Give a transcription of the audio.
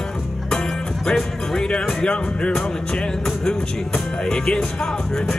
Well, way down yonder on the Chattahoochee, it gets hotter.